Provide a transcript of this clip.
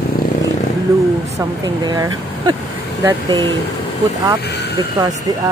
The blue something there that they put up because